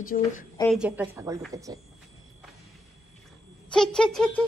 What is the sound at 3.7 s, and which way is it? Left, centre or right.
Speech, centre.